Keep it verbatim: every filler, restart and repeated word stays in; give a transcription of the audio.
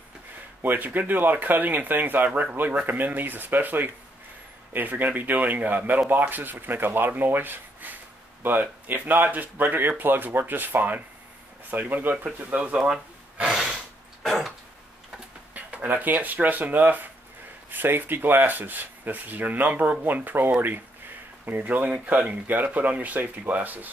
which if you're gonna do a lot of cutting and things, I rec- really recommend these, especially if you're gonna be doing, uh, metal boxes, which make a lot of noise. But if not, just regular earplugs will work just fine. So you wanna go ahead and put those on. And I can't stress enough, safety glasses. This is your number one priority when you're drilling and cutting. You've gotta put on your safety glasses.